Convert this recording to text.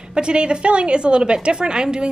But today the filling is a little bit different. I'm doing